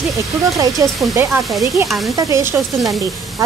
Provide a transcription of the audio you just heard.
ఎక్కువగా ఫ్రై చేసుకుంటే ఆ కర్రీకి అంత టేస్ట్ వస్తుందండి.